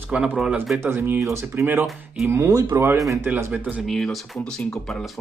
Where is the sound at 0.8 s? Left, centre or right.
Right.